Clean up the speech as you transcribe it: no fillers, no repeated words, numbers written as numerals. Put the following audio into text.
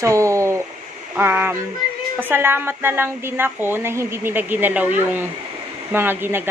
So, pasalamat na lang din ako na hindi nila ginalaw yung mga ginagamit.